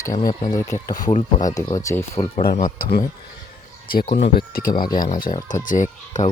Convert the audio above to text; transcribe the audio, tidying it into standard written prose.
আমি আপনাদেরকে একটা ফুল পড়া দিব, যে ফুল পড়ার মাধ্যমে যে কোনো ব্যক্তিকে বাগে আনা যায়, অর্থাৎ যে।